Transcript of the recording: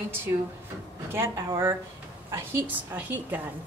To get a heat gun.